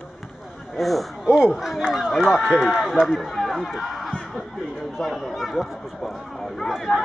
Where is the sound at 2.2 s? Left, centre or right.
Centre.